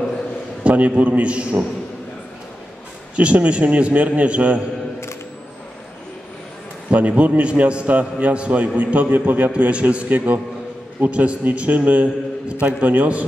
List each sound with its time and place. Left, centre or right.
0.7 s a man's voice: right
3.2 s a man's voice: right
6.9 s a man's voice: right